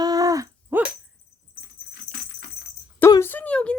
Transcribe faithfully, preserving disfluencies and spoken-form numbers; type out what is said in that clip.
어? 돌순이 여기.